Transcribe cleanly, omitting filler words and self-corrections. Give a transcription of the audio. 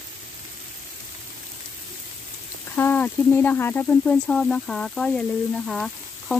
ค่ะคลิปนี้นะคะ ถ้าเพื่อนๆชอบนะคะ ก็อย่าลืมนะคะคอม